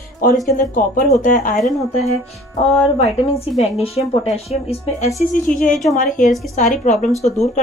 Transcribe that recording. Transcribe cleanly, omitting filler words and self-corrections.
और इसके अंदर कॉपर होता है, आयरन होता है और vitamin C, magnesium, potassium. इसमें ऐसी ऐसी चीज़ें हैं जो हमारे हेयर्स की सारी प्रॉब्लम्स को दूर कर।